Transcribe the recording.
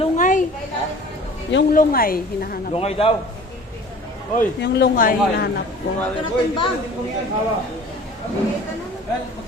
Lungay. Yung lungay, hinahanap. Lungay daw. Hoy. Yung lungay, hinahanap ko. Ito na timbang.